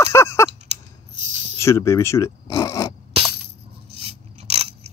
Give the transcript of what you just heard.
Shoot it, baby, shoot it.